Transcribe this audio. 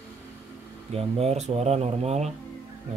Gambar, suara normal, nggak.